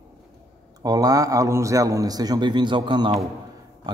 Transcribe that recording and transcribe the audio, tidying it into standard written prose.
Olá, alunos e alunas, sejam bem-vindos ao canal.